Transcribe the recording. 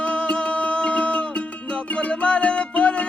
নকল মালের পরে।